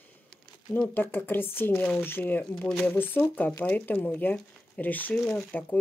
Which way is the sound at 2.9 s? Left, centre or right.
Left.